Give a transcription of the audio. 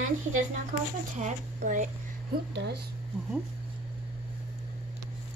And he does not come with a tag, but Hoot does.